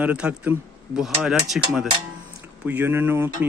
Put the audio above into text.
Bunları taktım. Bu hala çıkmadı. Bu yönünü unutmayayım.